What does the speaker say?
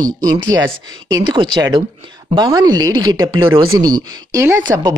Imtiaz ఎందుకొచ్చాడు? Bhavani lady గెటప్లో రోజుని ఎలా చంపబో?